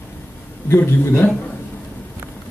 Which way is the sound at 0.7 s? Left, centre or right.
Left.